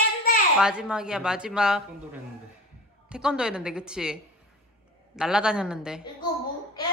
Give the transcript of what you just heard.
마지막이야, 마지막. 태권도를 했는데. 태권도 했는데, 그치? 날라다녔는데. 이거 못.